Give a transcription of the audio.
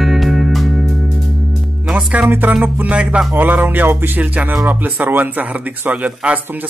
नमस्कार मित्रांनो, पुन्हा एकदा ऑल अराउंड या ऑफिशियल चॅनलवर आपलं सर्वांचं हार्दिक स्वागत. आज तुमच्या